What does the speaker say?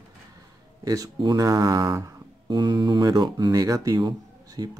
Es un número negativo, ¿sí?